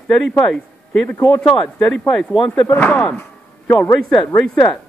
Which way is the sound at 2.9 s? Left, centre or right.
Centre.